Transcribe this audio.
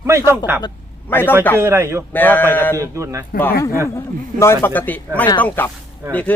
ไม่ต้องกลับ ไม่ต้องกลับ อันนี้ข่อยจื้อได้อยู่เพราะว่าข่อยกระตือยุ่นนะ บอก น้อยปกติไม่ต้องกลับนี่คือ